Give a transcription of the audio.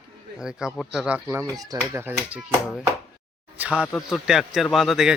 আর এই কাপড়টা রাখলাম স্টারে, দেখা যাচ্ছে কি হবে। ছাতা তো ট্যাকচার বাঁধা দেখে।